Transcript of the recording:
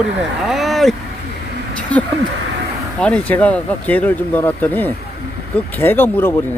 아, 죄송합니다. 아니, 제가 아까 개를 좀 넣어놨더니 그 개가 물어버리네.